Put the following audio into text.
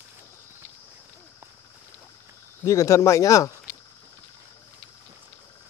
Đi cẩn thận Mạnh nhá.